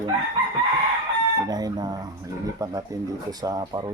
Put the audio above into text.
Yung inahin na lilipat natin dito sa.